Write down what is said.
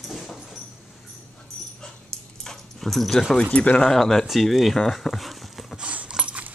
Definitely keeping an eye on that TV, huh?